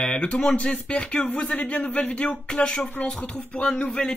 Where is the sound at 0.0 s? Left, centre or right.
Left.